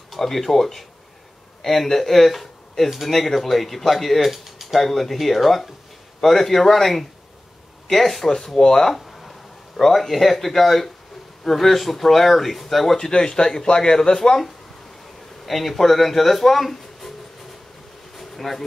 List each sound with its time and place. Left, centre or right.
0.1 s speech: centre
9.0 s a sound: centre
9.8 s speech: centre
13.1 s a man's voice: left
15.4 s speech: centre
18.1 s bee: centre